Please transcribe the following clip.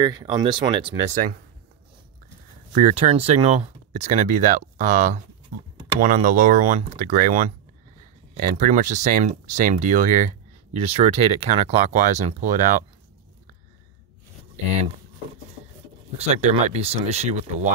On this one, it's missing. For your turn signal, it's going to be that one on the lower one, the gray one. And pretty much the same deal here. You just rotate it counterclockwise and pull it out. And looks like there might be some issue with the wire.